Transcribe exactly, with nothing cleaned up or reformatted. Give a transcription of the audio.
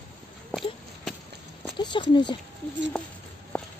Даст чақнӯза.